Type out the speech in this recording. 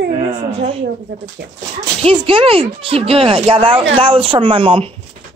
Until he opens up his gift. He's gonna keep doing that. Yeah, that was from my mom.